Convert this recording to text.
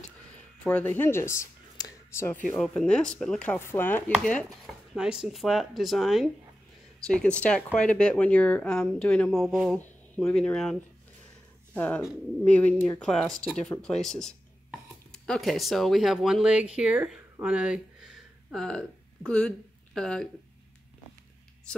For the hinges. So if you open this, but look how flat you get. Nice and flat design. So you can stack quite a bit when you're doing a mobile, moving around, moving your class to different places. Okay, so we have one leg here on a glued. So